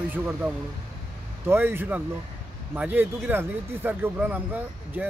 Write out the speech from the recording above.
Issue करता म्हणून, तोय issue नासलो. म्हाजे हेतू कितें आसलें की 30 तारखे उपरांत आमकां जे.